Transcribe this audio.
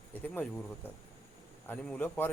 येथे मजबूर होतात आणि मुलं फॉरेन.